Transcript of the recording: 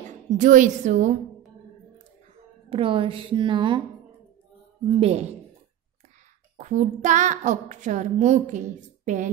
જોઈશું. પ્રશ્ન 2, ખૂટતા અક્ષર મૂકી.